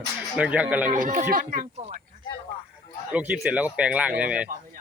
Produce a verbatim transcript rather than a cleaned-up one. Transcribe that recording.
น้องยักษ์กำลังลงคลิป นางกอด ลงคลิปเสร็จแล้วก็แปลงร่างใช่ไหม?